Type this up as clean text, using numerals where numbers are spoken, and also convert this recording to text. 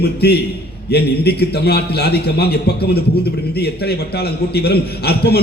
முத்தி என் இந்திக்கு தமிழ்நாட்டில் ஆதிக்கமாம், எப்பக்கம் வந்து புகுந்து விடும் இந்தி, எத்தனை வட்டாளம் கூட்டி வரும் அற்பம்.